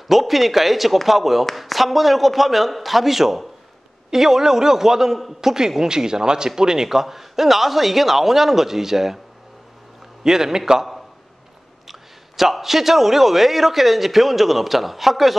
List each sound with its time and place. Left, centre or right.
0.1 s a man's voice: centre
10.2 s speech: centre
11.9 s a man's voice: centre